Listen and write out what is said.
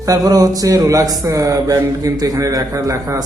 তারপরে হচ্ছে Rolex brand কিন্তু এখানে লেখা।